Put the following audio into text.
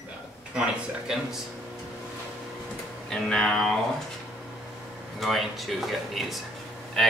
About 20 seconds. And now I'm going to get these